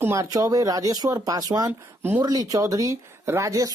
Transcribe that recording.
Kumar Chaubey, Rajeshwar Paswan, Murli Chaudhary, Rajesh.